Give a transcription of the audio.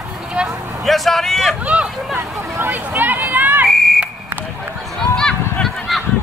Yes, Ari! Get it out!